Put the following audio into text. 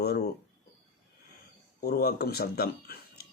உருவாக்கும் சப்தம்.